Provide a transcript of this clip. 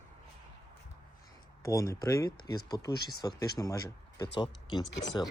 Повний привід із потужністю фактично майже 500 кінських сил.